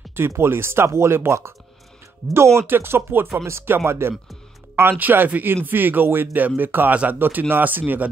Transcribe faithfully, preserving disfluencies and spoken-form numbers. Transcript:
To the police. Stop holding back. Don't take support from the scammer them and try to inveigle with them, because a dirty nasty nigga.